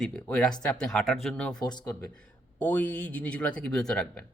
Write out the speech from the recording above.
দিবে, ওই রাস্তায় আপনি হাঁটার জন্য ফোর্স করবে, ওই জিনিসগুলো থেকে বিরত রাখবেন।